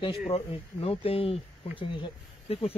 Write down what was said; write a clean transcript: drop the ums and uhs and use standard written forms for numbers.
A gente não tem condições.